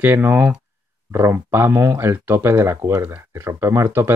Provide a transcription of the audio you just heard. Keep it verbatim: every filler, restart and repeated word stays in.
Que no rompamos el tope de la cuerda. Si rompemos el tope